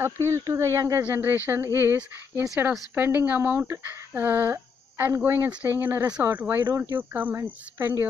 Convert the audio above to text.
Appeal to the younger generation is, instead of spending amount and going and staying in a resort, why don't you come and spend your